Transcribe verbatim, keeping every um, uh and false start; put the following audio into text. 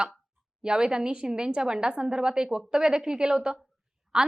यावेळी त्यांनी शिंदेच्या बंडासंदर्भात एक वक्तव्य देखील केलं होतं.